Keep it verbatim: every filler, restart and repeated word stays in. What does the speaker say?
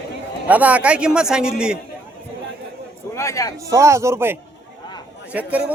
दादा, काय किंमत सांगितली? सोळा हजार रुपये. शेतकरी.